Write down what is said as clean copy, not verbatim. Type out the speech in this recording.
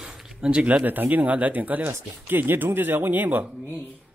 ཨ་ཅིག་ལ་ད་ད་གིན་ང་ལ་དེ་དཀའ་ལས་ཁག་སྐད་ངས་སྒྲུང་དེ་ཚོ་ཡག་པོ་ཉན་པ།